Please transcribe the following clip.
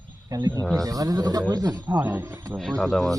সাদা মাছ।